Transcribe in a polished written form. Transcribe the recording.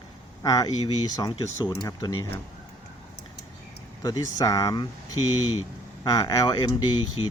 REV 2.0 ครับตัวนี้ครับ ตัวที่ 3 T LMD.